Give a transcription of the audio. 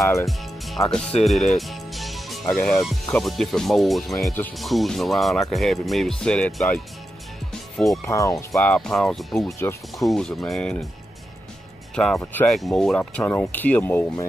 I could set it at, I could have a couple different modes, man, just for cruising around. I could have it maybe set at like 4 pounds, 5 pounds of boost just for cruising, man. And time for track mode, I turn on kill mode, man.